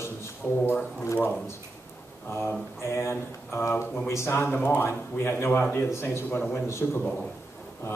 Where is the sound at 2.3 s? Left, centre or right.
Left.